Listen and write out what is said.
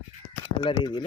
നല്ല രീതിയിൽ.